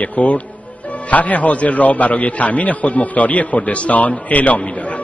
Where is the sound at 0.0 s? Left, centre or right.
Left.